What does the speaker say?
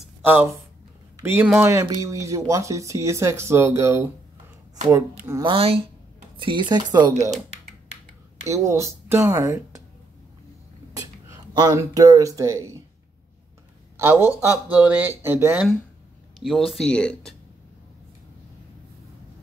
Of B Mario and B Luigi Watches TSX logo for my TSX logo. It will start on Thursday. I will upload it and then you will see it.